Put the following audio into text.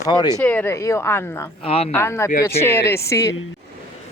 How are you? Piacere, io Anna. Anna, Anna, piacere. Piacere, sì.